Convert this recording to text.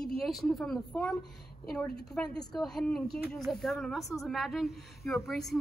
Deviation from the form. In order to prevent this, go ahead and engage those abdominal muscles. Imagine you are bracing.